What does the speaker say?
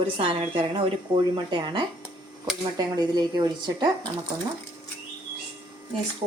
ഒരു സാധനം എടുത്ത് ഇറങ്ങണം. ഒരു കോഴിമുട്ടയാണ്. കോഴിമുട്ടയും കൂടി ഇതിലേക്ക് ഒഴിച്ചിട്ട് നമുക്കൊന്ന്.